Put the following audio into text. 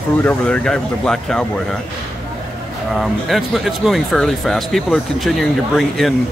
Food over there, guy with the black cowboy hat. And it's moving fairly fast. People are continuing to bring in.